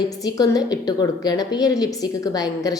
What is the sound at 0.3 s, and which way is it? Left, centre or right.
A woman's voice, centre.